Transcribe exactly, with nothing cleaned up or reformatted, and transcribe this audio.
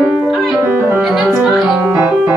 All right, and that's fine.